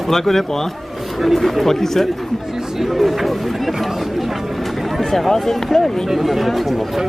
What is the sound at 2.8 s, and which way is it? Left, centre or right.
Speech, centre.